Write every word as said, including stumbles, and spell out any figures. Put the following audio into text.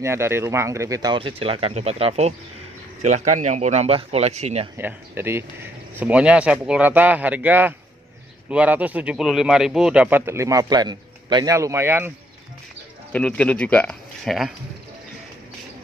Dari rumah Anggrek Vita Orchid, silahkan Sobat Ravo, silahkan yang mau nambah koleksinya ya. Jadi semuanya saya pukul rata harga dua ratus tujuh puluh lima ribu dapat lima plant. Plantnya lumayan gendut-gendut juga ya.